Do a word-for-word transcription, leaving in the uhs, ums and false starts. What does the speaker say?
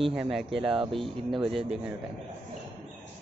है, मैं अकेला। अभी कितने बजे देखने टाइम।